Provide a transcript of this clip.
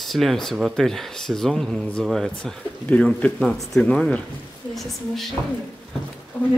Заселяемся в отель «Сезон», он называется. Берем 15 номер. Я сейчас в машине. У меня